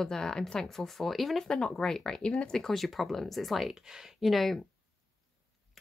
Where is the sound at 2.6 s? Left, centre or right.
Centre.